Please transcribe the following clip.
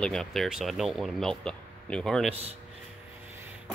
Up there, so I don't want to melt the new harness.